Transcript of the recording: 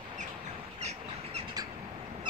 (no speech)